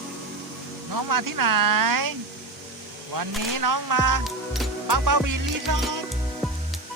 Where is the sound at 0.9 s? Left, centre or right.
Right.